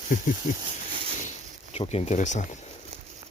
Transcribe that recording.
Çok enteresan.